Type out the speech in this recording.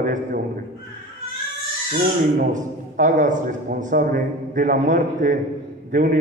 De este hombre. Tú ni nos hagas responsable de la muerte de un